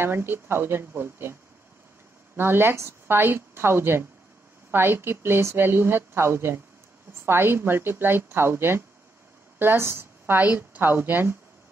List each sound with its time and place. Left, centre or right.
0.0 s a woman's voice: right
2.3 s a woman's voice: right